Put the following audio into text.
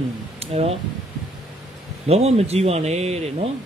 အဲ့တော့လောဘမကြီးပါနဲ့တဲ့နော်။